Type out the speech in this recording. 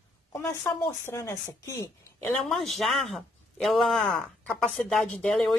Começar mostrando essa aqui, ela é uma jarra, a capacidade dela é